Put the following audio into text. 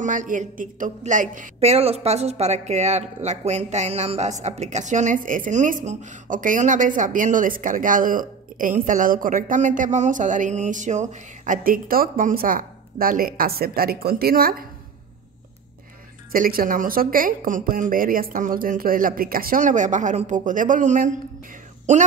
Y el TikTok Lite, pero los pasos para crear la cuenta en ambas aplicaciones es el mismo. Ok, una vez habiendo descargado e instalado correctamente, vamos a dar inicio a TikTok. Vamos a darle a aceptar y continuar. Seleccionamos OK. Como pueden ver, ya estamos dentro de la aplicación. Le voy a bajar un poco de volumen. Una